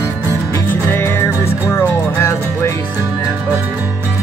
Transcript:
Each and every squirrel has a place in that bucket.